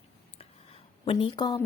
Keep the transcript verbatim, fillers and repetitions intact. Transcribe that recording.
วันนี้ก็